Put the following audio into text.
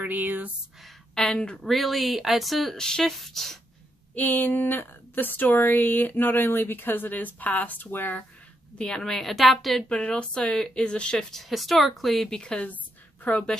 30s, and really it's a shift in the story, not only because it is past where the anime adapted, but it also is a shift historically because Prohibition.